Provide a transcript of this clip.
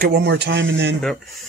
It one more time and then. Yep.